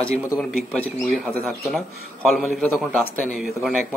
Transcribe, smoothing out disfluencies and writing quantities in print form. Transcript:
বাজির মতো কোনো বিগ বাজেট মুভির হাতে থাকতো না, হল মালিকরা তখন রাস্তায় নেমে যেত, কারণ।